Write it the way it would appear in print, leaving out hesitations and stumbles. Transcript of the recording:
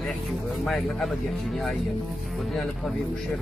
يحكي، ما يقدر أبد يحكي نهائيا. ودينا للطبيب والشيخ.